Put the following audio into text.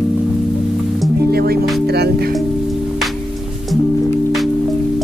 Ahí le voy mostrando.